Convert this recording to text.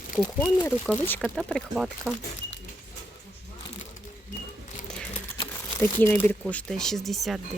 Кухонний, рукавичка та прихватка. Такий набір коштує 69.